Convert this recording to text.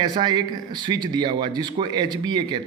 ऐसा एक स्विच दिया हुआ जिसको HBA कहते।